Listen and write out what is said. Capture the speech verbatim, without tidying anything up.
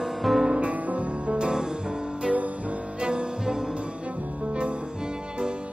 (no speech)